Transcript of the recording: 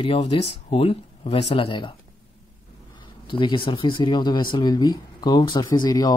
Area of this whole vessel आ जाएगा। तो देखिए surface area of the vessel will be curved surface area.